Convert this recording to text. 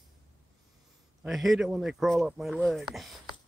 I hate it when they crawl up my leg.